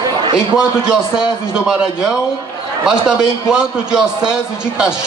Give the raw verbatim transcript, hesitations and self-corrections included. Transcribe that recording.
Enquanto Diocese do Maranhão, mas também enquanto Diocese de Caxias.